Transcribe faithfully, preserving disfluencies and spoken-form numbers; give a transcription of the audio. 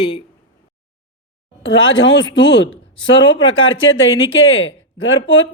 राजहंस दूत, सर्व प्रकारचे दैनिके घरपोच.